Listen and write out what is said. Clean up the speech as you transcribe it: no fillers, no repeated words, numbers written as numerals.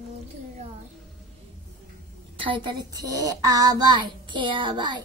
থয় তারে the আবাই, the আবাই।